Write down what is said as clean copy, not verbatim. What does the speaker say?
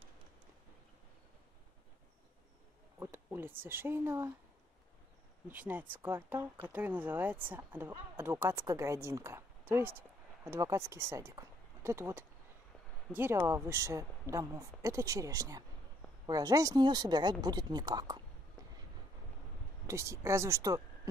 От улицы Шейнова начинается квартал, который называется Адвокатская градинка, то есть адвокатский садик. Вот это вот дерево выше домов, это черешня. Урожай с нее собирать будет никак. То есть разве что